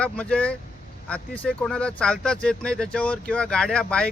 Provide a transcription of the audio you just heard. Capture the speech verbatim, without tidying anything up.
म्हणजे अतिशय कोणाला चालताच येत नाही त्याच्यावर किंवा गाड्या, बाईक.